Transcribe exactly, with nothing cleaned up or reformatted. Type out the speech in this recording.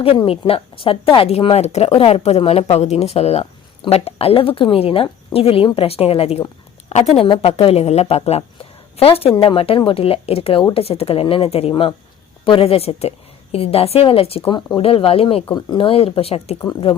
Organ மீட்னா சத்து அதிகமாக இருக்கிற ஒரு அற்புதமான பகுதின்னு சொல்லலாம். பட் அளவுக்கு மீறினா இதுலேயும் பிரச்சனைகள் அதிகம். அதை நம்ம பக்க விளைவுகளில் பார்க்கலாம். ஃபர்ஸ்ட், இந்த மட்டன் போட்டியில் இருக்கிற ஊட்டச்சத்துக்கள் என்னென்ன தெரியுமா? புரதச்சத்து. இது தசை வளர்ச்சிக்கும் உடல் வலிமைக்கும் நோய் எதிர்ப்பு சக்திக்கும் ரொம்ப.